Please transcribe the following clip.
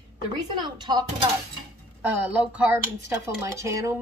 The reason I don't talk about low carb and stuff on my channel